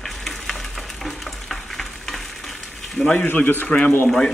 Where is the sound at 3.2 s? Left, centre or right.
Left.